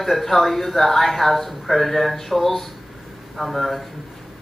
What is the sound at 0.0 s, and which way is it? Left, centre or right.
Speech, centre.